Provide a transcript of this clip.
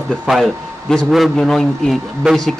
The file. This will, you know, basically.